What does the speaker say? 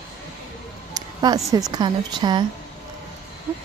That's his kind of chair.